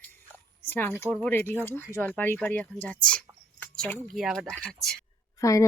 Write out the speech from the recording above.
স্নান করবো, রেডি হবো, জল পাড়ি পাড়ি এখন যাচ্ছি। চলো গিয়ে আবার দেখাচ্ছে। ফাইনাল।